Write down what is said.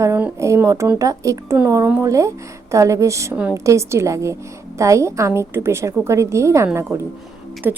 কারণ এই মটনটা একটু নরম হলে তাহলে বেশ টেস্টি লাগে, তাই আমি একটু প্রেশার কুকারে দিয়েই রান্না করি। তো।